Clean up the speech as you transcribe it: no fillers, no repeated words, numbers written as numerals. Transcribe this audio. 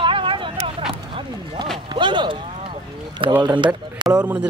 இந்த பால் 2 run. Over முடிஞ்சிருக்கு.